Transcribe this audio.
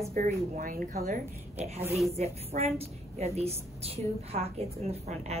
Raspberry wine color. It has a zip front. You have these two pockets in the front as